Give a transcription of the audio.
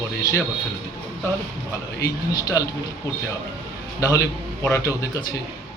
পরে এসে আবার ফেরত দিতে পারবো, তাহলে খুব ভালো হয়। এই জিনিসটা আলটিমেটলি করতে হবে, নাহলে পড়াটা ওদের কাছে।